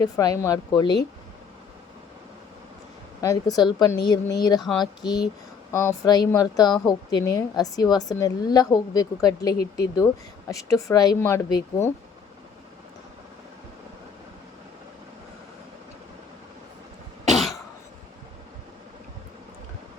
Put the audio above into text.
Fry ಮಾಡ್ಕೊಳ್ಳಿ. ಅದಕ್ಕೆ ಸ್ವಲ್ಪ ನೀರು ಹಾಕಿ ಫ್ರೈ ಮಾಡ್ತಾ ಹೋಗ್ತೀನಿ. ಹಸಿ ವಾಸನೆ ಎಲ್ಲ ಹೋಗಬೇಕು ಕಡಲೆ ಹಿಟ್ಟಿದ್ದು, ಅಷ್ಟು ಫ್ರೈ ಮಾಡಬೇಕು.